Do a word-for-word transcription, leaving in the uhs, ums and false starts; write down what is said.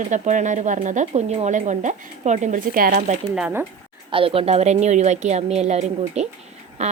എടുത്തപ്പോഴാണ് അവർ പറഞ്ഞത് കുഞ്ഞുമോളെയും കൊണ്ട് floating bridge കയറാൻ പറ്റില്ല എന്ന്. അതുകൊണ്ട് അവരെന്നെ ഒഴിവാക്കി അമ്മയും എല്ലാവരും കൂട്ടി.